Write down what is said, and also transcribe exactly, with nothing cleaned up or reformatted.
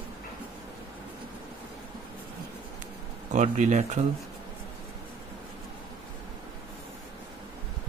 Quadrilateral.